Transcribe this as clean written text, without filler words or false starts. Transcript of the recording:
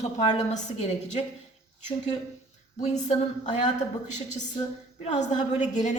Toparlaması gerekecek. Çünkü bu insanın hayata bakış açısı biraz daha böyle geleneksel.